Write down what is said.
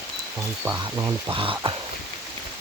นอนป่านอนป่า